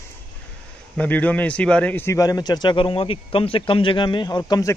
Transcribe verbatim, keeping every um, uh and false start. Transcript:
मैं वीडियो में इसी बारे इसी बारे में चर्चा करूंगा कि कम से कम जगह में और कम से।